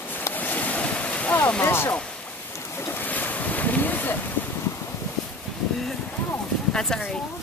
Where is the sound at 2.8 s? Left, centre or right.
Left.